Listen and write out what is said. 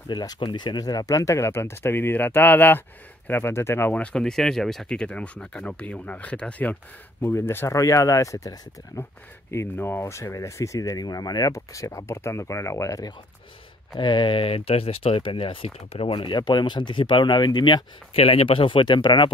De las condiciones de la planta, que la planta esté bien hidratada, que la planta tenga buenas condiciones. Ya veis aquí que tenemos una canopia, una vegetación muy bien desarrollada, etcétera, etcétera, ¿no? Y no se ve déficit de ninguna manera porque se va aportando con el agua de riego. Entonces de esto depende el ciclo. Pero bueno, ya podemos anticipar una vendimia que el año pasado fue temprana.